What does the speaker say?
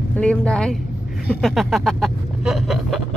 Liêm đây.